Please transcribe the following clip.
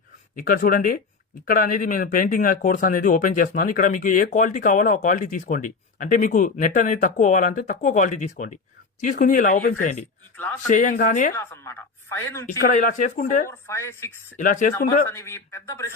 ఇక్కడ చూడండి, ఇక్కడ అనేది నేను పెయింటింగ్ కోర్స్ అనేది ఓపెన్ చేస్తున్నాను. ఇక్కడ మీకు ఏ క్వాలిటీ కావాలో ఆ క్వాలిటీ తీసుకోండి. అంటే మీకు నెట్ అనేది తక్కువ అవ్వాలంటే తక్కువ క్వాలిటీ తీసుకోండి. తీసుకుని ఇలా ఓపెన్ చేయండి. చేయంగానే ఇక్కడ ఇలా చేసుకుంటే.